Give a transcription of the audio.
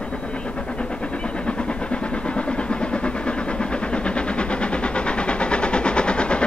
(no speech)